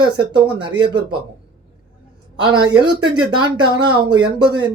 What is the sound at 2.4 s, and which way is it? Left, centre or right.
Speech, centre.